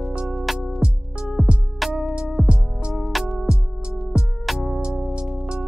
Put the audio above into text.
(no speech)